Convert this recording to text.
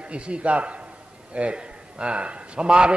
इसी का एक समावेश।